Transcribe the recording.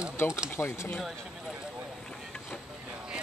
Don't complain to me.